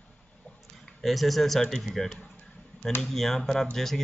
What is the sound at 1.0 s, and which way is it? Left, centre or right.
A man's voice, centre.